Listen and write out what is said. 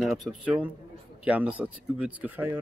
Der Rezeption. Die haben das als übelst gefeiert.